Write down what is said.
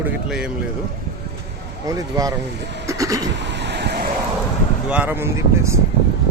ఇట్లా ఏం లేదు, ఓన్లీ ద్వారం ఉంది. ద్వారం ఉంది ప్లస్.